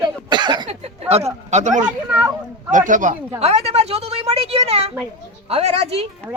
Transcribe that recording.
આ તમારું દક્ષાબા. હવે તમારે જોતું તો ઈ મળી ગયું ને? હવે રાજી?